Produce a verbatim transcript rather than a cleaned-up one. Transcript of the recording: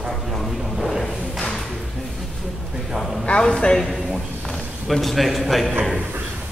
After y'all meet on the eighteenth and fifteenth. I think y'all. I would say When's the next pay period?